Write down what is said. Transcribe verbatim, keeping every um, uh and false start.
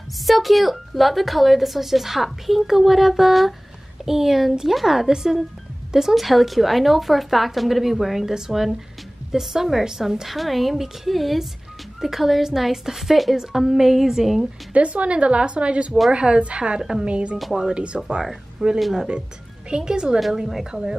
So cute. Love the color. This one's just hot pink or whatever. And yeah, this is this one's hella cute. I know for a fact I'm gonna be wearing this one this summer sometime because the color is nice, the fit is amazing. This one and the last one I just wore has had amazing quality so far. Really love it. Pink is literally my color.